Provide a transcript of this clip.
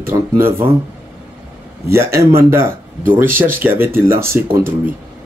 39 ans, il y a un mandat de recherche qui avait été lancé contre lui.